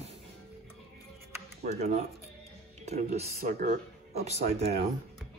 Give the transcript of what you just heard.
We're gonna turn this sucker upside down.